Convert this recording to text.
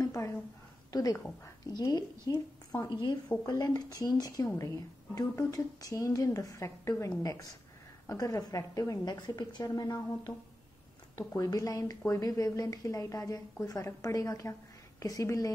में पढ़े हो। तो देखो ये focal length change क्यों हो रही है? ड्यू टू जो change in refractive index. अगर रिफ्रैक्टिव इंडेक्स ही पिक्चर में ना हो तो कोई भी लाइन, कोई भी वेवलेंथ की लाइट आ जाए, कोई फर्क पड़ेगा क्या? किसी भी।